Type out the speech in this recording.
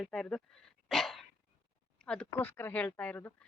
ಹೇಳ್ತಾ ಇರೋದು, ಅದಕ್ಕೋಸ್ಕರ ಹೇಳ್ತಾ ಇರೋದು.